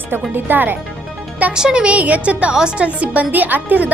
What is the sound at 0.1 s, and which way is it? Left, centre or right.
Speech, right.